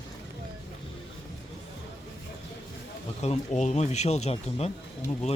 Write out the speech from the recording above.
Bakalım oğluma bir şey alacaktım ben. Onu.